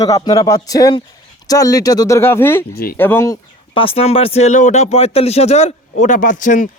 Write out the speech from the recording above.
আপনারা পাচ্ছেন 4 লিটার দুধের গাভী। এবং 5 নাম্বার সেলে ওটা 45,000, ওটা পাচ্ছেন।